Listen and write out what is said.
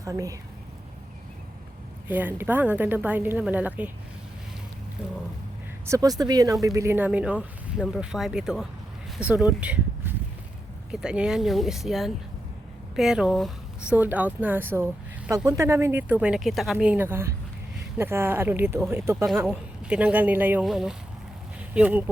Kami. Ayan, di ba? Ang ganda bahay nila, malalaki. Oh. Supposed to be yun ang bibili namin, oh. Number 5 ito, oh. Susunod. Kita niyo yan, yung is yan. Pero, sold out na. So, pagpunta namin dito, may nakita kami naka ano dito, oh. Ito pa nga, oh. Tinanggal nila yung ano, yung